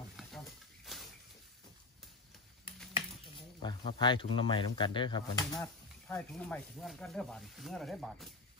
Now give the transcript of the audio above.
มาพายถุงหน่อไม้นำกันเด้อครับ วันนี้ มาพายถุงหน่อไม้ถึงกันเด้อบาด ถึงอะไรได้บาด